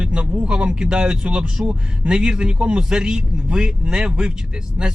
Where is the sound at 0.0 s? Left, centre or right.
Right.